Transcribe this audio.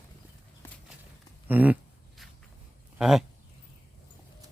ไป